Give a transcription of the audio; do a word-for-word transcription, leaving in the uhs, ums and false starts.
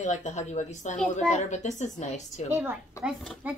I like the Huggy Wuggy slime a little bit better, but this is nice too. Hey boy, let's let's.